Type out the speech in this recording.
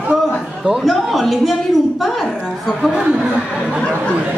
No, les voy a leer un párrafo. ¿Cómo no?